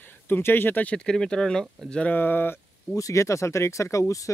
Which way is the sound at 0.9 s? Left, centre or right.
Centre.